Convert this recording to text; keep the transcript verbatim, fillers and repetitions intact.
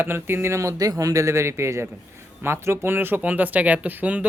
আপনারা তিন দিনের মধ্যে হোম ডেলিভারি পেয়ে যাবেন। মাত্র পনেরোশো পঞ্চাশ টাকা এত সুন্দর।